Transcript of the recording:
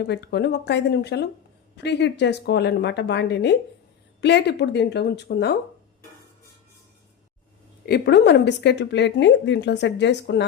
పెట్టుకొని ఒక 5 నిమిషాలు ప్రీ హీట్ చేసుకోవాలన్నమాట బాండీని. ప్లేట్ ఇప్పుడు దీంట్లో ఉంచుకుందాం. ఇప్పుడు మనం బిస్కెట్ల ప్లేట్ని దీంట్లో సెట్ చేసుకున్నాం.